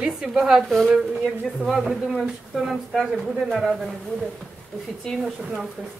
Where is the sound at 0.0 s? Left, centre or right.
Centre.